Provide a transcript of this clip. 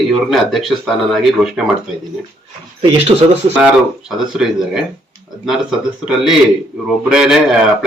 ಇವ್ರನ್ನೇ ಅಧ್ಯಕ್ಷ ಸ್ಥಾನನಾಗಿ ಘೋಷಣೆ ಮಾಡ್ತಾ ಇದ್ದೀನಿ. ಎಷ್ಟು ಸದಸ್ಯರು? 16 ಸದಸ್ಯರು ಇದ್ದಾರೆ. 16 ಸದಸ್ಯರಲ್ಲಿ ಇವರೊಬ್ಬರೇನೆ.